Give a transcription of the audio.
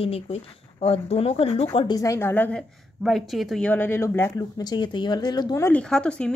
नहीं कोई। और दोनों का लुक और डिज़ाइन अलग है। वाइट चाहिए तो ये वाला ले लो, ब्लैक लुक में चाहिए तो ये वाला ले लो, दोनों लिखा तो सेम।